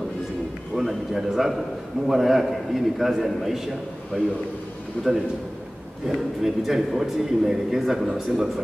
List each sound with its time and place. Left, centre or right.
0.7 s a man's voice: centre
5.0 s a man's voice: left
6.0 s a man's voice: centre